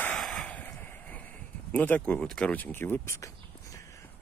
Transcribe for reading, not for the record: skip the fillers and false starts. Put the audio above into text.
Ну, такой вот коротенький выпуск.